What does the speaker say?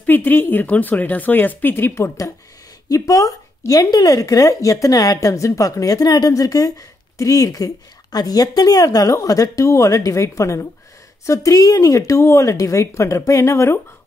sp3 இருக்குன்னு சொல்லிட்டேன். So sp3 போட்டேன். இப்போ எண்டில் இருக்கிற எத்தனை ஆட்டம்ஸ்ன்னு பார்க்கணும். எத்தனை ஆட்டம்ஸ் இருக்குது? 3 இருக்குது. அது எத்தனையாக இருந்தாலும் அதை 2ஆல் டிவைட் பண்ணணும். ஸோ 3யை நீங்கள் 2ஆல் டிவைட் பண்ணுறப்ப என்ன வரும்?